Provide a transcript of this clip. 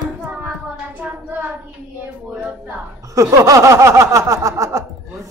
형성하거나 창조하기 위해 모였다.